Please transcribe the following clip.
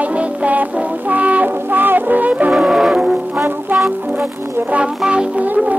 นึกแต่ผู้ชายผู้ชายเรื่อยมา มันจักกระจี้รำไปคืน